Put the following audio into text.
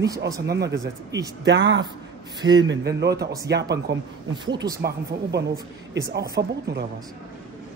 Nicht auseinandergesetzt. Ich darf filmen, wenn Leute aus Japan kommen und Fotos machen vom U-Bahnhof, ist auch verboten oder was?